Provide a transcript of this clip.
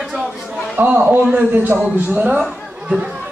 Aa, onlar da çalgıcılara.